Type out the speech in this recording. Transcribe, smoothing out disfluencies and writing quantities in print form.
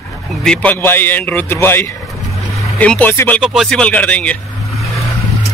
दीपक भाई एंड रुद्र भाई इम्पॉसिबल को पॉसिबल कर देंगे।